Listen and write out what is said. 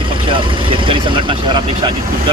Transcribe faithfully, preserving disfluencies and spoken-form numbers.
पक्ष शेतकरी संघटना शहराध्यक्ष अजित कुलकर्णी.